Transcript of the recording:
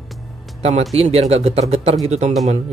Kita matiin biar nggak getar-getar gitu teman-teman.